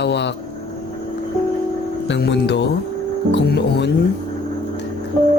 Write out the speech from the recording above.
Lawak ng mundo kung noon.